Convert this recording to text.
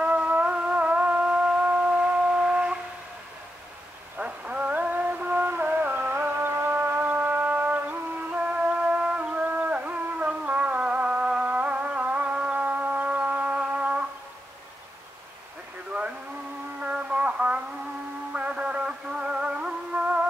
أشهد أن لا إله إلا الله. أشهد أن محمدا رسول الله.